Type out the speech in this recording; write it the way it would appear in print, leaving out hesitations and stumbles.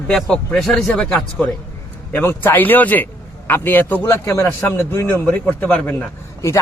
ব্যাপক প্রেশার হিসেবে কাজ করে এবং চাইলেও যে আপনি এতগুলা ক্যামেরার সামনে দুই নম্বরই করতে পারবেন না, এটা।